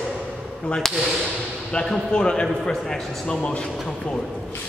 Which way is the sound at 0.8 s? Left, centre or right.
Centre.